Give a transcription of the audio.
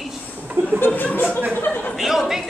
And you don't think